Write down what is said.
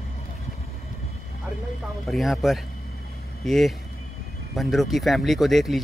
और यहाँ पर ये बंदरों की फैमिली को देख लीजिए।